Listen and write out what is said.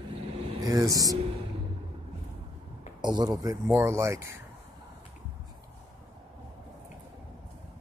Is a little bit more like.